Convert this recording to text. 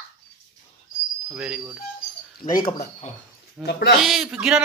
Very good. नहीं कपड़ा। कपड़ा। गिरा।